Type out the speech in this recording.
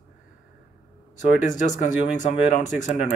So it is just consuming somewhere around 600